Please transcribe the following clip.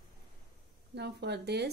Now for this,